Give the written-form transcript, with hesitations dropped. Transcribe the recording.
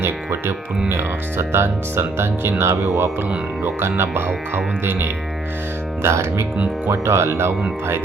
खोटे पुण्य, संतांची नावे वापरून लोकांना भाव खाऊ देणे, धार्मिक मुखवटा लावून फायदा.